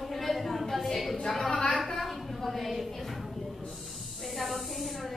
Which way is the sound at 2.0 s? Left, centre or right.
Centre.